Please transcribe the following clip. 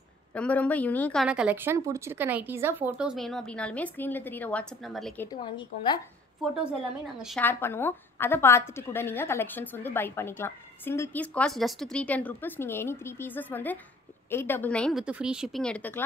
ரொம்ப ரொம்ப யூனிக்கான கலெக்ஷன். பிடிச்சிருக்க நைட்டிஸாக ஃபோட்டோஸ் வேணும் அப்படின்னாலுமே ஸ்க்ரீனில் தெரியிற வாட்ஸ்அப் நம்பரில் கேட்டு வாங்கிக்கோங்க. ஃபோட்டோஸ் எல்லாமே நாங்கள் ஷேர் பண்ணுவோம். அதை பார்த்துட்டு கூட நீங்கள் கலெக்ஷன்ஸ் வந்து பை பண்ணிக்கலாம். Single piece cost just 310 rupees. நீங்கள் any three pieces வந்து 899 with free shipping எடுத்துக்கலாம்.